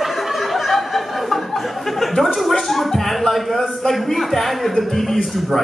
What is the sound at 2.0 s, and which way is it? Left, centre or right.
Gargling, centre.